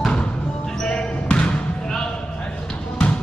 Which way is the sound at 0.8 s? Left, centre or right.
Centre.